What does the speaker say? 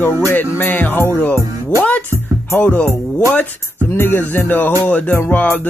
Cigarette, man, hold up, what? Hold up, what? Some niggas in the hood done robbed.